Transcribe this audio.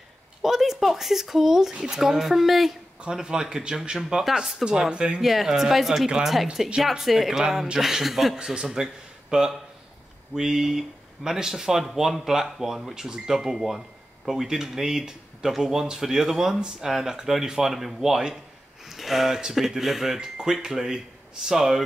What are these boxes called? It's gone from me. Kind of like a junction box. That's the one. Thing. Yeah, to basically protect it. Yeah, that's it. A gland junction box or something. But we managed to find one black one, which was a double one, but we didn't need double ones for the other ones, and I could only find them in white to be delivered quickly. So